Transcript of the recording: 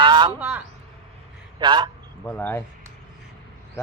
3 จ้ะ บ่หลาย